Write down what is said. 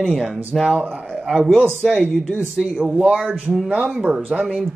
Now, I will say you do see large numbers. I mean,